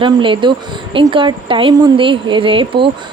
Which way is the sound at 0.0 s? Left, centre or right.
Centre.